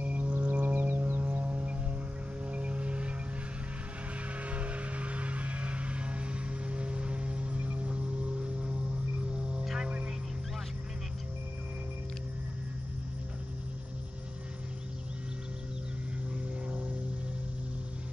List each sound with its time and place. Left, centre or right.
0.0 s music: right
0.3 s music: right
1.2 s music: right
4.5 s a sound: right
9.3 s hum: right